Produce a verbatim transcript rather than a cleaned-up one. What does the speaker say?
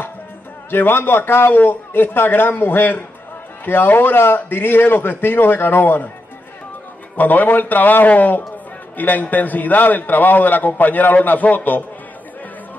Llevando a cabo esta gran mujer que ahora dirige los destinos de Canóvanas. Cuando vemos el trabajo y la intensidad del trabajo de la compañera Lorna Soto,